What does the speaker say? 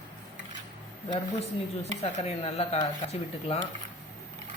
தர்பூசணி ஜூஸும் சர்க்கரையை நல்லா காய்ச்சி விட்டுக்கலாம்.